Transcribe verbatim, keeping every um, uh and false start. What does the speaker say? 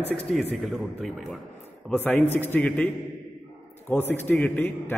Sixty is equal to root three by one. അപ്പോൾ sine sixty കിട്ടി, cos sixty കിട്ടി.